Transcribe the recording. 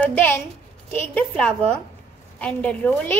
So then take the flower and roll it.